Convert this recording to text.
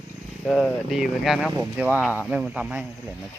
ก็ดีเหมือนกันครับผมที่ว่าแม่บุญธรรมให้พี่แหลมมา